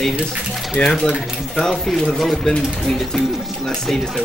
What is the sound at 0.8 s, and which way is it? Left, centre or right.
Speech, left.